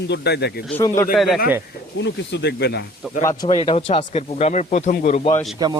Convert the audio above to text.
সুন্দরটাই দেখে, সুন্দরটাই দেখে, কোনো কিছু দেখবে না। তো বাচ্চু ভাই, এটা হচ্ছে আজকের প্রোগ্রামের প্রথম গরু। বয়স কেমন?